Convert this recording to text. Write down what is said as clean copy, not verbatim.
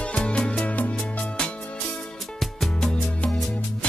(no speech)